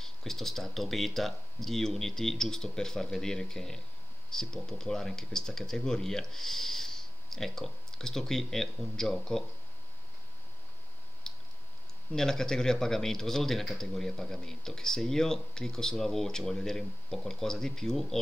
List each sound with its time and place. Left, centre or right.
0.0 s speech: centre
11.3 s clicking: centre
12.1 s speech: centre